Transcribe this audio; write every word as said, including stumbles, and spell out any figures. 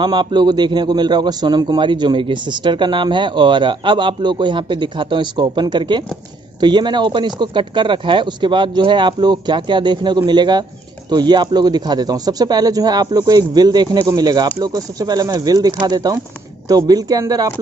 आप लोगों को देखने को मिल रहा होगा सोनम कुमारी, जो मेरी सिस्टर का नाम है। और अब आप लोगों को यहाँ पे दिखाता हूँ इसको ओपन करके। तो ये मैंने ओपन इसको कट कर रखा है। उसके बाद जो है आप लोगों को क्या क्या देखने को मिलेगा तो ये आप लोगों को दिखा देता हूँ। सबसे पहले जो है आप लोग को एक बिल देखने को मिलेगा। आप लोग को सबसे पहले मैं बिल दिखा देता हूँ। तो बिल के अंदर आप